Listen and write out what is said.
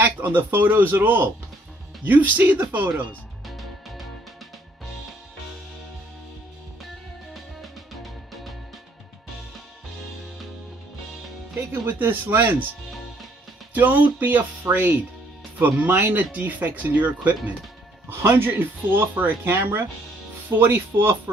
On the photos at all. You've seen the photos. Taken with this lens. Don't be afraid for minor defects in your equipment. 104 for a camera, 44 for